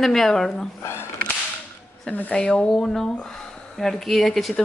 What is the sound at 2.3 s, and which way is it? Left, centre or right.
Speech, centre.